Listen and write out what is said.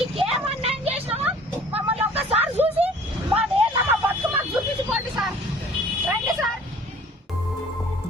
ఏం అన్యాయం చేసినామో మమ్మల్ని ఒక్కసారి చూసి మాదేందమ్మా బతుకు మాకు చూపించుకోండి సార్. రండి సార్.